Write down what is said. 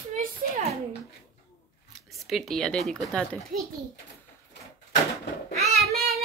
ესე არის. სპირტია დედიკო, დადე. სპირტი. არა მე.